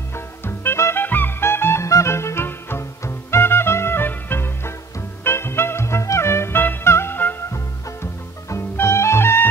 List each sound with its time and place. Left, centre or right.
0.1 s music: left
7.5 s music: left